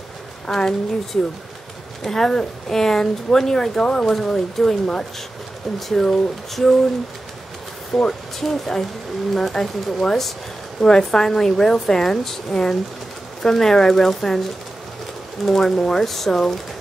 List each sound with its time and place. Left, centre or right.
0.5 s speech: centre
4.0 s speech: centre
5.8 s speech: centre
7.9 s speech: centre
15.4 s speech: centre